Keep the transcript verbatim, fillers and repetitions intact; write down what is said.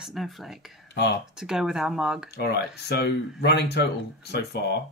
Snowflake Ah. to go with our mug. All right. So running total so far.